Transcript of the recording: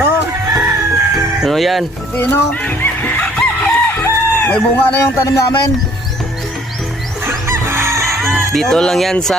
Oh, Ano yan? Pino. May bunga na yung tanim namin. Dito lang yan sa